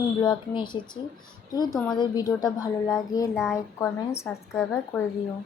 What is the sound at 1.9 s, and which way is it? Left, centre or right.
Speech, centre.